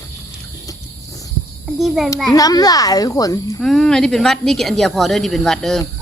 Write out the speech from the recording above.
อันนี้เป็นแบบ น้ำลายทุกคน อันนี้เป็นหวัด นี่กินอันเดียวพอเด้อ นี่เป็นหวัดเด้อ